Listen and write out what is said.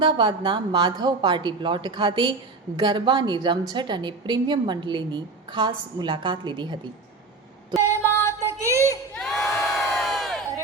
અમદાવાદના Madhav party plot ખાતે ગરબાની રમઝટ અને પ્રીમિયમ મંડળીની ખાસ મુલાકાત લીધી હતી. માત કી.